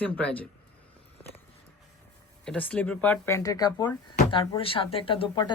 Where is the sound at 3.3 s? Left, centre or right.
Left.